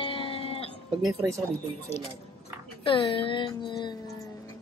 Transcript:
Pag may fries ako, bibigay ko sa'yo lahat. Penge.